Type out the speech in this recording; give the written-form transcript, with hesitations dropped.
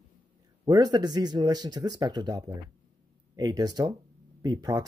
Where is the disease in relation to this spectral Doppler? A. Distal, B. Proximal.